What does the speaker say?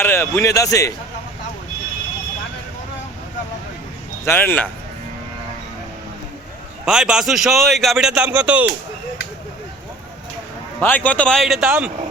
আর বুনেদ আছে জানেন না? ভাই বাছুর সহ এই গাভীটার দাম কত? ভাই কত ভাই এটার দাম?